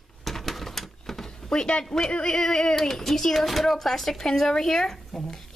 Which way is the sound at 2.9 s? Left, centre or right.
Centre.